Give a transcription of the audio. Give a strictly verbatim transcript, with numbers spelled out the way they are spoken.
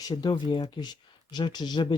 Się dowie jakieś rzeczy, żeby.